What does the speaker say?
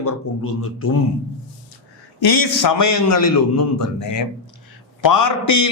ഇവർ കൊണ്ടുവന്നിട്ടും ഈ സമയങ്ങളിലൊന്നും തന്നെ പാർട്ടിയിൽ.